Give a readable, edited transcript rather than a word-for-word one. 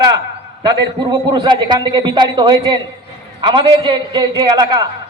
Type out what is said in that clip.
তাদের পূর্বপুরুষরা যেখান থেকে বিতাড়িত হয়েছেন, আমাদের যে যে যে এলাকা,